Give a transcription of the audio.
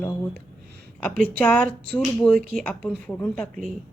आहोत. आपली चार चूल बोळकी आपण फोडून टाकली.